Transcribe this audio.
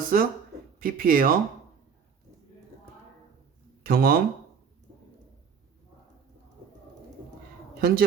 PP예요. 경험. 현재.